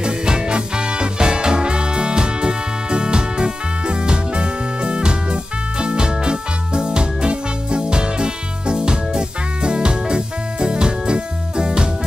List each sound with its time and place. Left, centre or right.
0.0 s music: right